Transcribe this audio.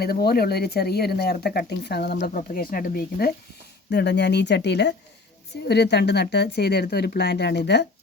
ഇതുപോലെയുള്ളൊരു ചെറിയൊരു നേരത്തെ കട്ടിങ്സാണ് നമ്മൾ പ്രൊപ്പഗേഷനായിട്ട് ഉപയോഗിക്കുന്നത്. ഇതുണ്ടോ, ഞാൻ ഈ ചട്ടിയിൽ ഒരു തണ്ട് നട്ട് ചെയ്തെടുത്ത ഒരു പ്ലാന്റാണിത്.